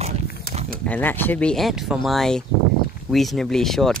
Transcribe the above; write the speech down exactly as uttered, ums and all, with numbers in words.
And that should be it for my reasonably short.